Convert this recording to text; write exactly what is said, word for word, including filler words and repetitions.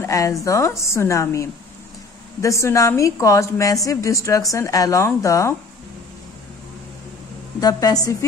As the tsunami. The tsunami caused massive destruction along the the Pacific.